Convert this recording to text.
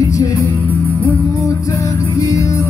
One more time to kill.